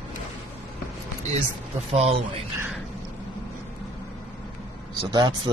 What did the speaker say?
Is the following. So that's the